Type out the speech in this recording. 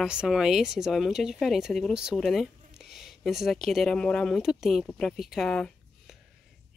Relação a esses, ó, é muita diferença de grossura, né? Esses aqui demorar muito tempo pra ficar.